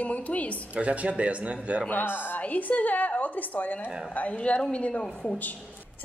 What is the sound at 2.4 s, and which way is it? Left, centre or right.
A woman's voice, left.